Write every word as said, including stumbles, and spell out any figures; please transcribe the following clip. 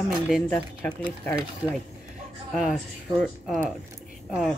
And then the chocolate starts like uh, uh, uh,